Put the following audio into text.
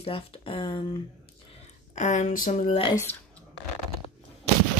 Left, and some of the lettuce.